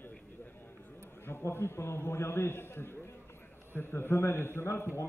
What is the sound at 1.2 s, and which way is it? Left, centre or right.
A man's voice, left.